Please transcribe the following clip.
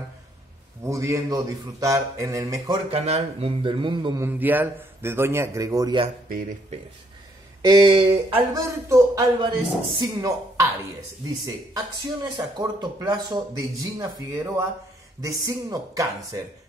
Pudiendo disfrutar en el mejor canal del mundo mundial de doña Gregoria Pérez Pérez. Alberto Álvarez, signo Aries, dice: acciones a corto plazo de Gina Figueroa de signo Cáncer.